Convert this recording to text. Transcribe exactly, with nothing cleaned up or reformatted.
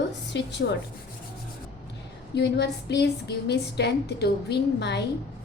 Switch word. Universe, please give me strength to win my.